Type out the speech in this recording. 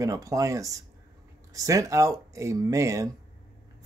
Appliance sent out a man.